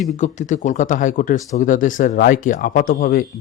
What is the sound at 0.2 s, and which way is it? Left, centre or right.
Speech, left.